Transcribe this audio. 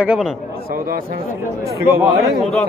Aka buni? Savdosini ustiga boring.